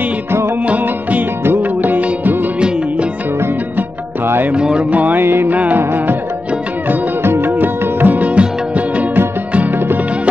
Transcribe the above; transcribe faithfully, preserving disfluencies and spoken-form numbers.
থমকি ঘুরি ঘুরি সরি খায় মোর ময়না। ঘুরি ঘুরি।